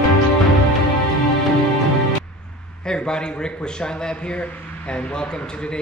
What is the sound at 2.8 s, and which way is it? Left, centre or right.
Speech, centre.